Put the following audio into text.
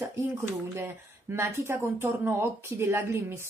Include matita contorno occhi della Glimis.